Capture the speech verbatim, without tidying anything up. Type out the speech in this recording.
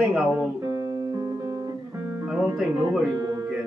Think I will. I don't think nobody will get.